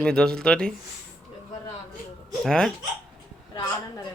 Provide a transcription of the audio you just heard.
మీ దోస్తులతోటి? ఎవ్వరు రానన్నారు. ఆ? రానన్నారు.